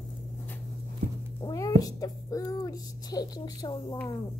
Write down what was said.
Where is the food? It's taking so long.